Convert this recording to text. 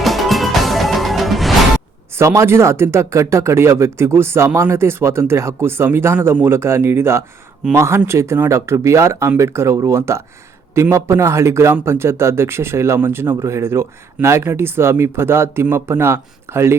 ಸಮಾಜದ ಅತ್ಯಂತ ಕಟ್ಟ ಕಡೆಯ ವ್ಯಕ್ತಿಗೂ ಸಮಾನತೆ, ಸ್ವಾತಂತ್ರ್ಯ ಹಕ್ಕು ಸಂವಿಧಾನದ ಮೂಲಕ ನೀಡಿದ ಮಹಾನ್ ಚೇತನ doctor BR Ambedkar ಅವರು ಅಂತ ತಿಮ್ಮಪ್ಪನಹಳ್ಳಿ ಗ್ರಾಮ ಪಂಚಾಯತ್ ಅಧ್ಯಕ್ಷ ಶೈಲಾ ಮಂಜನ್ ಅವರು ಹೇಳಿದರು. ನಾಯಕನಹಟ್ಟಿ ಸಮೀಪದ ತಿಮ್ಮಪ್ಪನಹಳ್ಳಿ.